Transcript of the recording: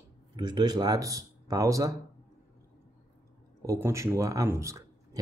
Dos dois lados, pausa ou continua a música.